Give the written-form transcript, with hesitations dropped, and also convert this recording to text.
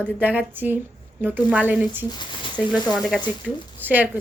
দেখাচ্ছি, নতুন মাল এনেছি, সেগুলো তোমাদের কাছে একটু শেয়ার করছি।